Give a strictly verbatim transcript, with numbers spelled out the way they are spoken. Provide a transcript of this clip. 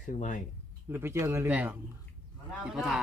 ซื้อมาให้ หรือไปเจอเงินเหลือง ที่พระทา.